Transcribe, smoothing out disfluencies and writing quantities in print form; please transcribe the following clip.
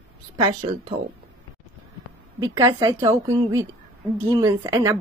Special talk. Because I talking with demons and a.